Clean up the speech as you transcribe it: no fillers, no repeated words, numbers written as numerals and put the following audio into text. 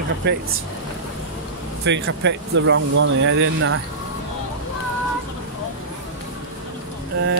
I think I picked the wrong one here, didn't I?